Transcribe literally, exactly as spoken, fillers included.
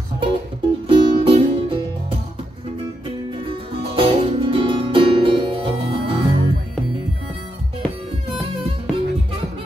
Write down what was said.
(no speech)